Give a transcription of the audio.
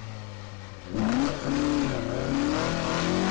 (no speech)